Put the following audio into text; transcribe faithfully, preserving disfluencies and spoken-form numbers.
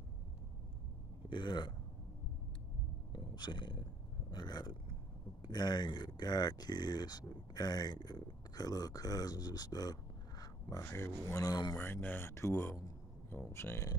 Yeah. You know what I'm saying? I got a gang of guy kids, a gang of little cousins and stuff. I'm out here with one of them right now, two of them. You know what I'm saying?